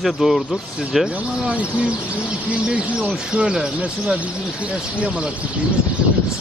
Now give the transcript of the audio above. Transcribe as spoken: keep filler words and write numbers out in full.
Doğrudur sizce? Yamalak iki bin beş yüz on şöyle, mesela bizim şu eski yamalak dediğimiz tepe kısmı.